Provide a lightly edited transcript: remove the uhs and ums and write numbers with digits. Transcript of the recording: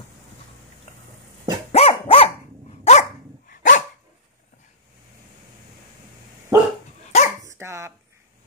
Stop.